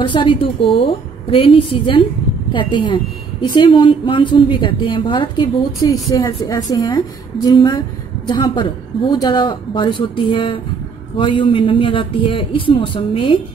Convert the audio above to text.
वर्षा ऋतु को rainy season कहते हैं। इसे मानसून भी कहते हैं। भारत के बहुत से हिस्से ऐसे हैं जिनमें जहाँ पर बहुत ज़्यादा बारिश होती है, वायु में नमी आ जाती है। इस मौसम में।